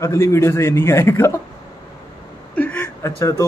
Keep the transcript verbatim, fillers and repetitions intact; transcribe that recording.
अगली वीडियो से ये नहीं आएगा। अच्छा तो।